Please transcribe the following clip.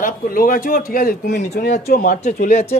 খারাপ লোক আছো, ঠিক আছে, তুমি নিচে যাচ্ছ, মারছে, চলে যাচ্ছে।